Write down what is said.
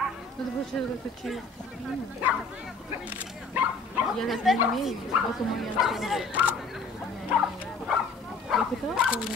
Ну, это получается как-то через спину. Я так не умею, и собака моя тоже. Я пыталась.